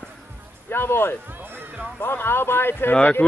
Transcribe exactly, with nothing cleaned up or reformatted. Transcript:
Jawohl. Komm, arbeiten. Ja, gut.